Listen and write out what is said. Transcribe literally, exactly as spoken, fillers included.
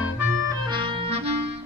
(no speech)